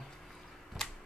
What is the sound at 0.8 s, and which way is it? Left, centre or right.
Typewriter, centre.